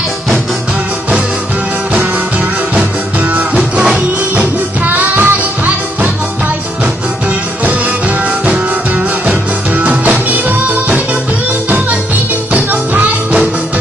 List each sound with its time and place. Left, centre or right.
4.4 s music: right
8.5 s music: right
12.5 s music: right